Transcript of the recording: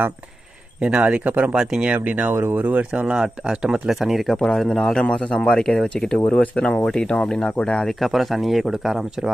ஏன்னா அதுக்கப்புறம் பார்த்தீங்க அப்படின்னா ஒரு வருஷம்லாம் அஷ்டமத்தில் சனி இருக்க போகிறாரு. இந்த 4.5 மாதம் சம்பாதிக்கிறத வச்சுக்கிட்டு ஒரு வருஷத்தை நம்ம ஓட்டிக்கிட்டோம் அப்படின்னா கூட அதுக்கப்புறம் சனியே கொடுக்க ஆரம்பிச்சிருவார்.